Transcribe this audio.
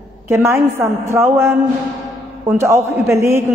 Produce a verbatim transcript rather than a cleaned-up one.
Gemeinsam trauern und auch überlegen,